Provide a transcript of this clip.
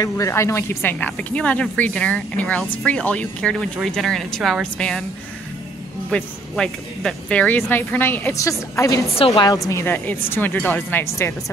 I know I keep saying that, but can you imagine free dinner anywhere else? Free all you care to enjoy dinner in a 2-hour span with like that varies night per night. It's just, I mean, it's so wild to me that it's $200 a night to stay at this